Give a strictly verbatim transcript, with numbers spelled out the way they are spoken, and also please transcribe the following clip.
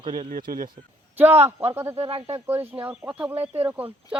করে নিয়ে চলে আসে। চ, ওর কথা তো রাগ টাগ করিস না, ওর কথা বলাই তো এরকম। চ।